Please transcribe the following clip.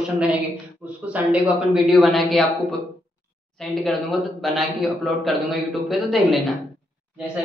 रहेंगे उसको संडे को अपन वीडियो बना के आपको सेंड कर दूंगा, तो बना के अपलोड कर दूंगा यूट्यूब पे, तो देख लेना जैसा।